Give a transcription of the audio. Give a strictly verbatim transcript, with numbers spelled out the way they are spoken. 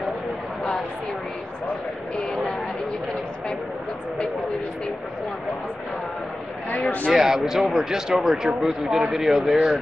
Uh, series, and, uh, and you can expect basically the same performance. Uh, Yeah, I was over just over at your booth. We did a video there.